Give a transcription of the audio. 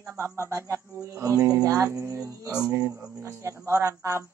Sama banyak duit, Amin. jadi artis. Amin, amin. Kasihan sama orang kampung.